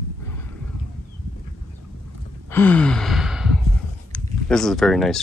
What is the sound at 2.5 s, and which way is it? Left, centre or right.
Sigh, centre.